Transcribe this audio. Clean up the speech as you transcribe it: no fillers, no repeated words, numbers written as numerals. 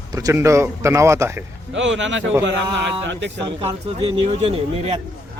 प्रचंड तणावात आहे. हो नाना. सरकारचं जे नियोजन आहे निर्यात.